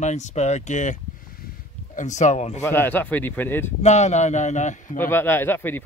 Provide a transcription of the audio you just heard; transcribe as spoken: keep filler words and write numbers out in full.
Main spur gear and so on. What about that? Is that three D printed? No, no, no, no, no. What about that? Is that three D